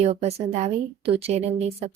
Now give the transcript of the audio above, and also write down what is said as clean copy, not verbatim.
પસંદ આવે તો ચેનલને.